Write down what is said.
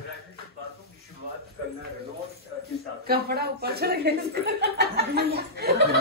कपड़ा ऊपर चढ़ गया।